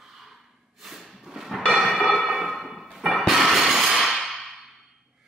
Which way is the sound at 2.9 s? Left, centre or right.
Centre.